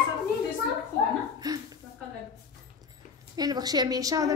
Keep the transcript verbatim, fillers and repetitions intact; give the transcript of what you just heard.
این بخشی همیشه آدم.